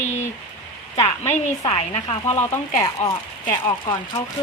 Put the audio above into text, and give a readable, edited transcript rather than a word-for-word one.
จะไม่มีสายนะคะ เพราะเราต้องแกะออกก่อนเข้าเค